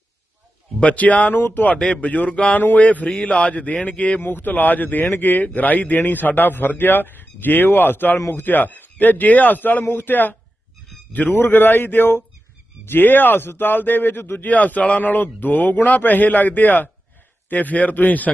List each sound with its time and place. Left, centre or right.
0.8 s speech: left
1.7 s speech: centre
4.2 s a man's voice: left